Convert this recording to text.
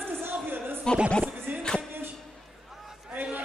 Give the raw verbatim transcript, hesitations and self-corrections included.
Ist auch hier, ne? Hast du gesehen eigentlich? Ey, Mann.